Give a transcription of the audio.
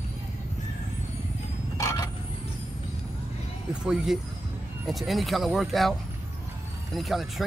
Before you get into any kind of workout, any kind of training.